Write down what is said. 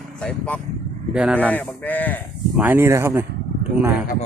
ใส่ป๊อก แดนอลัน บักแด้ หมายนี้เลยครับเนี่ยทุ่งนา ครับ